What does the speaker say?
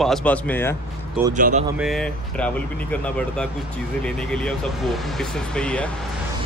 पास पास में है, तो ज़्यादा हमें ट्रैवल भी नहीं करना पड़ता कुछ चीज़ें लेने के लिए, सब वॉकिंग डिस्टेंस पे ही है।